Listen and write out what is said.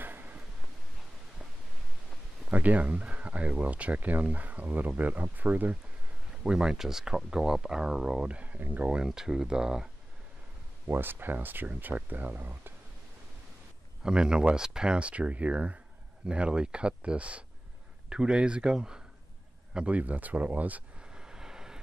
Again, I will check in a little bit up further. We might just go up our road and go into the west pasture and check that out. I'm in the west pasture here. Natalie cut this 2 days ago. I believe that's what it was.